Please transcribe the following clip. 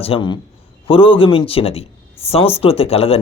పురోగమించినది, సంస్కృతి కలదని.